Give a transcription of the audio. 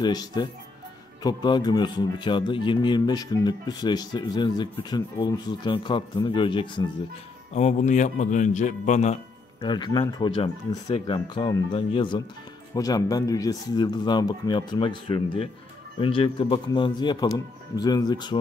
Süreçte toprağa gömüyorsunuz bu kağıdı. 20-25 günlük bir süreçte üzerinizdeki bütün olumsuzlukların kalktığını göreceksinizdir. Ama bunu yapmadan önce bana Ercüment Hocam Instagram kanalımdan yazın. Hocam ben de ücretsiz yıldızname bakımı yaptırmak istiyorum diye. Öncelikle bakımlarınızı yapalım. Üzerinizdeki sorun